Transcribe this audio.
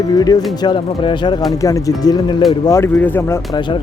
Videos ഇൻഷാ നമ്മളെ പ്രേക്ഷകരെ കാണിക്കുകയാണ്. ജിദ്ദയിൽ നിന്നുള്ള ഒരുപാട് വീഡിയോസ് നമ്മളെ പ്രേക്ഷകരെ.